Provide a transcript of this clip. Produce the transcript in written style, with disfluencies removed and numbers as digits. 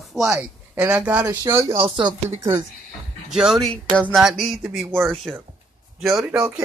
Flight. And I got to show y'all something because Jody does not need to be worshipped. Jody don't care.